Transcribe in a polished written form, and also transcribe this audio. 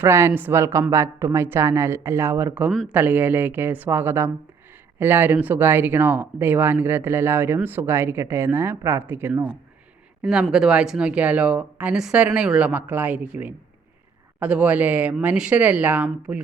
Friends, welcome back to my channel. എല്ലാവർക്കും തളികയിലേക്ക് സ്വാഗതം. എല്ലാവരും സുഖമായിരിക്കണോ? ദൈവാനുഗ്രഹത്തിൽ എല്ലാവരും സുഖമായിരിക്കട്ടെ എന്ന് പ്രാർത്ഥിക്കുന്നു. ഇന്ന് നമുക്കത് വായിച്ചു നോക്കിയാലോ. അനുസരണയുള്ള മക്കളായിരിക്കുവിൻ. അതുപോലെ മനുഷ്യരെല്ലാം.